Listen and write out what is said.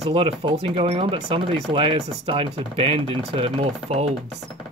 There's a lot of faulting going on, but some of these layers are starting to bend into more folds.